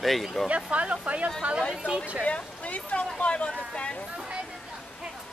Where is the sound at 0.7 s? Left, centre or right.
Right.